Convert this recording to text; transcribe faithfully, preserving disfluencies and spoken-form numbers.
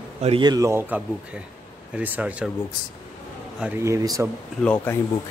और ये लॉ का बुक है, रिसर्चर बुक्स, और ये भी सब लॉ का ही बुक।